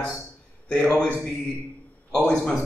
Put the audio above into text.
They always must.